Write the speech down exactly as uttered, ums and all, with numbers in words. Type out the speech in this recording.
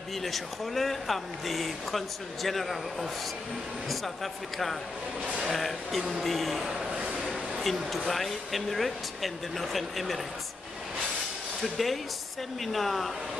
Bile Shogole. I'm the Consul General of South Africa uh, in the in Dubai Emirate and the Northern Emirates. Today's seminar.